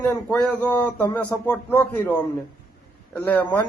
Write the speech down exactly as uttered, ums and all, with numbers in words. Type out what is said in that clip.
કોઈએ જો તમે સપોર્ટ ન કર્યો અમને, એટલે માની.